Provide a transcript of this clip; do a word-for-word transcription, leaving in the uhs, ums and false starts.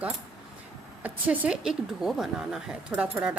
कर अच्छे से एक डो बनाना है। थोड़ा थोड़ा।